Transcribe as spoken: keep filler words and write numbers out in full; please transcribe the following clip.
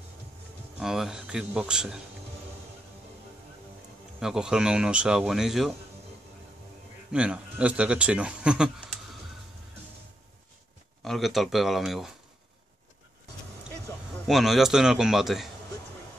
A ver, kickboxer. Voy a cogerme uno sea buenillo. Mira, este que es chino. A ver qué tal pega el amigo. Bueno, ya estoy en el combate.